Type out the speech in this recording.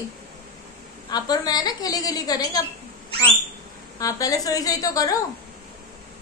आप और मैं ना खेली खेली करेंगे। हाँ हाँ, पहले सोई सोई तो करो।